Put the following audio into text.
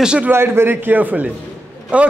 You should write very carefully.